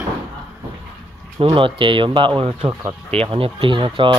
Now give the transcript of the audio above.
Lúc nó chạy vô ba ô cho có tiền họ nè tiền nó cho.